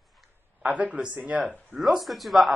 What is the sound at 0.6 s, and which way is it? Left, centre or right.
Speech, centre.